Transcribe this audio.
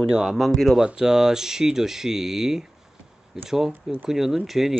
소녀, 암만 길어봤자 she죠, she. 그쵸? 그녀는 제니.